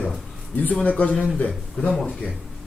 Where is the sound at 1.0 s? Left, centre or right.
Left.